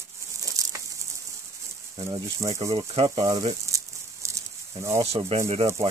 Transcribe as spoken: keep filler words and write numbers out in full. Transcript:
And I just make a little cup out of it and also bend it up like